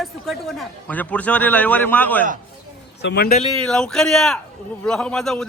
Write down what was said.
सुकट होणार. म्हणजे पुढच्या वारी रविवारी माग होईल. सो मंडळी, लवकर या. ब्लॉग माझा उद्या.